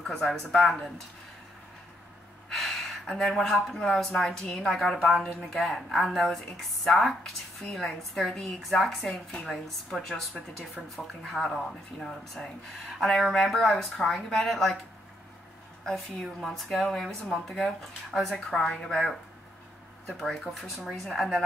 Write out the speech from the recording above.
Because I was abandoned. And then what happened when I was 19, I got abandoned again. And those exact feelings, they're the exact same feelings, but just with a different fucking hat on, if you know what I'm saying. And I remember I was crying about it like a few months ago, maybe it was a month ago. I was like crying about the breakup for some reason. And then